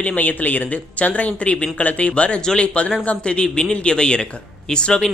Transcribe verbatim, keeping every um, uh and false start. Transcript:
மையத்தில் இருந்து சந்திரயான் த்ரீ விண்கலத்தை வர ஜூலை பதினான்காம் தேதி விண்ணில் ஏவ இருக்கு. இஸ்ரோவின்.